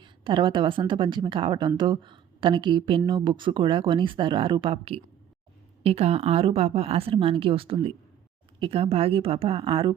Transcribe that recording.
తర్వాత వసంత పంచమి కావటంతో తనకి పెన్ను, బుక్స్ కూడా కొనిస్తారు ఆరు పాపకి. ఇక ఆరు పాప ఆశ్రమానికి వస్తుంది. ఇక బాగీ పాప ఆరు.